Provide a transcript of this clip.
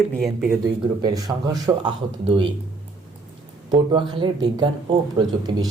বিএনপির দুই গ্রুপের সংঘর্ষ, আহত দুই। পটুয়াখালীর বিজ্ঞান ও প্রযুক্তি।